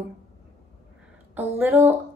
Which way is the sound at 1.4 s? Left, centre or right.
Centre.